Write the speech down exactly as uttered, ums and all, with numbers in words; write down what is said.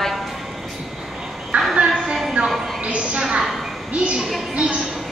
さんばん線の列車はにじゅうにじ。